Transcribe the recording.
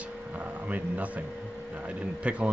I made nothing. I didn't pickle